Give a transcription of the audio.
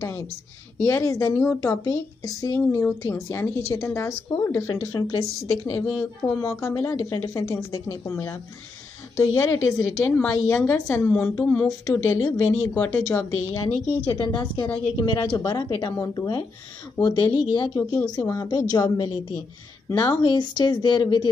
Times. Here is the new topic, seeing new things. यानी कि चेतन दास को different different places देखने को मौका मिला, different different things देखने को मिला। तो here it is written, my younger son Montu move to Delhi when he got a job there. यानी कि चेतन दास कह रहा है कि मेरा जो बड़ा बेटा मोन्टू है वो दिल्ली गया क्योंकि उसे वहाँ पे जॉब मिली थी। Now he stays there with.